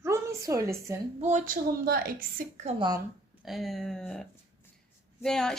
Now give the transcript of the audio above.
Rumi söylesin. Bu açılımda eksik kalan veya